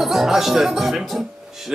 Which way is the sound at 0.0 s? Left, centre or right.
Centre.